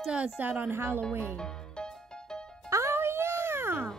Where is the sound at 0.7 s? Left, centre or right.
Right.